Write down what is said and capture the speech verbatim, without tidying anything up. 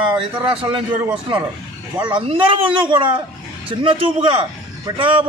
ఇతర రాష్ట్రాల నుంచి వరకు వస్తున్నారు. వాళ్ళందరి ముందు కూడా చిన్న చూపుగా పిఠాపురం.